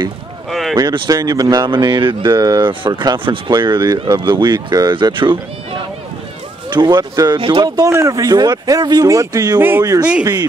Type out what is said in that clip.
We understand you've been nominated for Conference Player of the Week. Is that true? To what? Hey, don't interview him. Interview me. What do you owe your speed?